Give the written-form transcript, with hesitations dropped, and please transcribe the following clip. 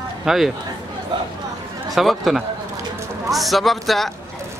Haye, sababtuna? Sababta.